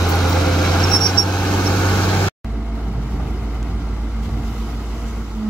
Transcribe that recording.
(no speech)